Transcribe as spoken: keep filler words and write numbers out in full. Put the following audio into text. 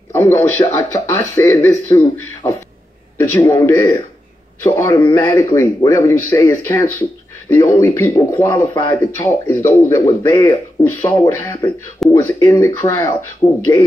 I'm gonna show. I, t- I said this to a f- that you won't dare. So automatically, whatever you say is canceled. The only people qualified to talk is those that were there, who saw what happened, who was in the crowd, who gave.